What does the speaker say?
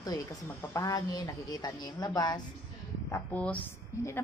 Eh, kasi magpapahangin, nakikita niya yung labas. Tapos, hindi na.